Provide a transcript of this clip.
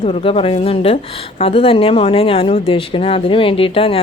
ദുർഗ പറയുന്നുണ്ട്, അത് തന്നെ മോനെ ഞാനും ഉദ്ദേശിക്കണത്, അതിന് വേണ്ടിയിട്ടാണ് ഞാൻ.